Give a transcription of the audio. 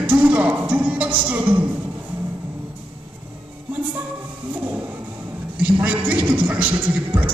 Du da, du Monster, du! Monster? Wo? Ich meine dich, du dreischwänzige Bett.